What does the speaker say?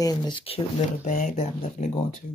In this cute little bag that I'm definitely going to